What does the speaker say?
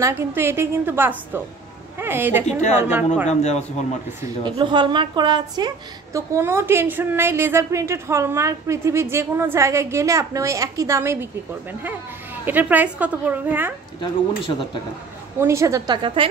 না, কিন্তু এটাই কিন্তু বাস্তব। হ্যাঁ, এই দেখেন হলমার্ক করা, দেওয়া আছে, হলমার্কের সিল দেওয়া এগুলো হলমার্ক করা আছে, তো কোনো টেনশন নাই। Laser printed hallmark পৃথিবীর যে কোনো জায়গায় গেলে আপনি ওই একই দামে বিক্রি করবেন। হ্যাঁ, এটার প্রাইস কত পড়বে ভাইয়া? এটা হবে 19,000 টাকা। 19,000 টাকা, তাই?